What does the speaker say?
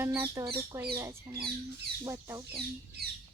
ના તરું કર્યા છે મમ્મી, બતાવું તમને.